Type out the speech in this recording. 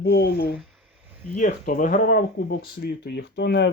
Футболу. Є хто вигравав Кубок світу, є хто не.